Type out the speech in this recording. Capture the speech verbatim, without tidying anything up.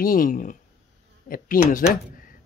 Pinho. É Pinus, né?